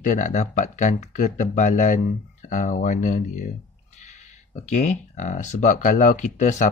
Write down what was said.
Kita nak dapatkan ketebalan warna dia. Okey, sebab kalau kita